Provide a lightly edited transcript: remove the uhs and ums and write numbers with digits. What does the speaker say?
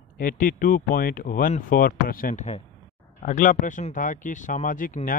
82.14% है। अगला प्रश्न था कि सामाजिक न्याय।